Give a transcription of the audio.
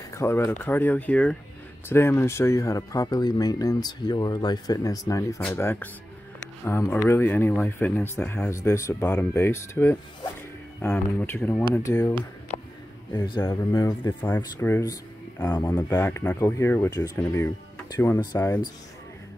Colorado Cardio here. Today I'm going to show you how to properly maintenance your Life Fitness 95X, or really any Life Fitness that has this bottom base to it. And what you're going to want to do is remove the 5 screws on the back knuckle here, which is going to be 2 on the sides.